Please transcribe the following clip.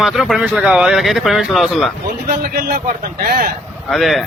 మాత్రం పర్మిషన్ కావాలి, వీళ్ళకైతే పర్మిషన్ అవసరం. ముందు పిల్లకి వెళ్ళినా కొడుతుంటే. అదే.